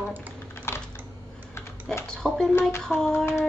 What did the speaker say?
Let's hop in my car.